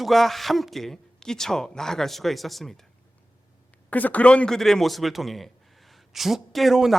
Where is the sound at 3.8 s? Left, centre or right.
Left.